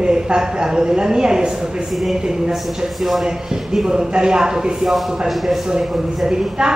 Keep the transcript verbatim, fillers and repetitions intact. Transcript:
Parlo della mia, io sono presidente di un'associazione di volontariato che si occupa di persone con disabilità.